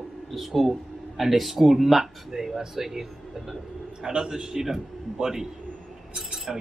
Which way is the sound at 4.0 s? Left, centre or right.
Centre.